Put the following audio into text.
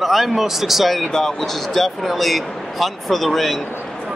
What I'm most excited about, which is definitely Hunt for the Ring.